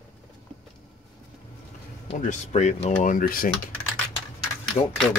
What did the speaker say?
We'll just spray it in the laundry sink. Don't tell the